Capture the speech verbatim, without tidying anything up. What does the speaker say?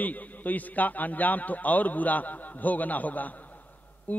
तो इसका अंजाम तो और बुरा भोगना होगा।